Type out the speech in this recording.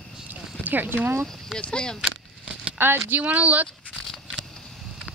Here, do you want to look? Yes, ma'am. Do you want to look?